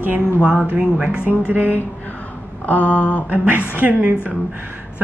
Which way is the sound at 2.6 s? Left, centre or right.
Left.